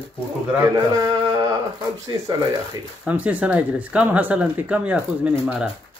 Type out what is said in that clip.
فوتوغراف. ممكن أنا 50 سنة يا أخي. 50 سنة يجلس. كم حصل أنت؟ كم يأخذ من إمارات؟